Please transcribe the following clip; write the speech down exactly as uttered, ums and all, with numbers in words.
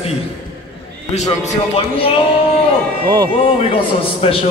Who's from Singapore? Whoa! Oh. Whoa, we got some special.